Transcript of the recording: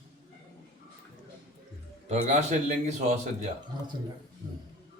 പ്രകാശം ഇല്ലെങ്കിൽ ശ്വാസമില്ല. ശ്വാസമില്ല.